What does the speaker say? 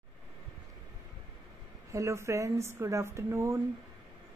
Hello friends, good afternoon.